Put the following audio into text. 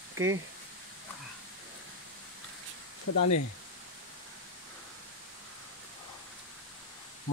Okay. Sa tani.